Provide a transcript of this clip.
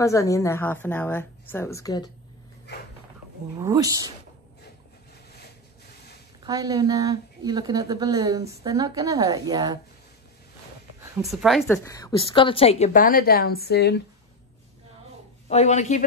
I was only in there half an hour, so it was good. Whoosh. Hi, Luna. You looking at the balloons? They're not going to hurt you. I'm surprised that we've got to take your banner down soon. No. Oh, you want to keep it?